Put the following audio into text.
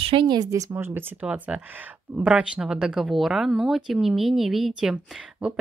Здесь может быть ситуация брачного договора, но тем не менее, видите, вы